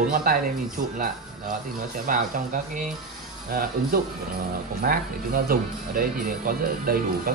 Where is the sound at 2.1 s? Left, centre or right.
Right.